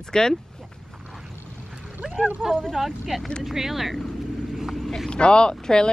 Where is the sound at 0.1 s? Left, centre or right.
Left.